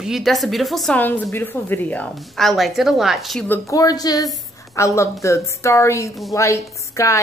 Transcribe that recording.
That's a beautiful song, it's a beautiful video. I liked it a lot. She looked gorgeous. I love the starry light sky.